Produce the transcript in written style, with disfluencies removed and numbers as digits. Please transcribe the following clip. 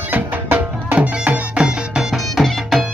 (no speech)